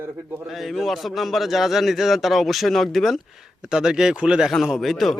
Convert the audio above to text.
হ্যাঁ, imo WhatsApp নাম্বারে যারা যারা নিতে চান তারা অবশ্যই নক দিবেন, তাদেরকে খুলে দেখানো হবে, এই তো।